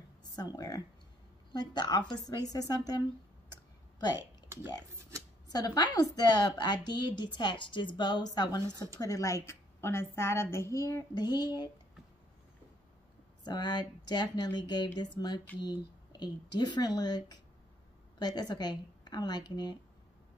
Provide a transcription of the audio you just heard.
Somewhere, like the office space or something. But yes. So the final step, I did detach this bow, so I wanted to put it like on the side of the head. So I definitely gave this monkey a different look, but that's okay. I'm liking it.